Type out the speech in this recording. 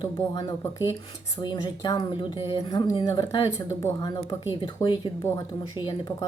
До Бога, навпаки, своїм життям люди не навертаються до Бога, а навпаки, відходять від Бога, тому що я не показую.